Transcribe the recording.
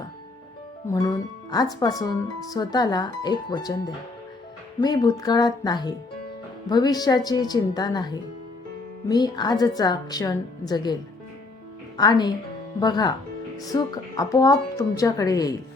म्हणून आजपासून स्वतःला एक वचन द्या. मी भूतकाळात नाही, भविष्याची चिंता नाही, मी आजचा क्षण जगेल. आणि बघा, सुख आपोआप तुमच्याकडे येईल.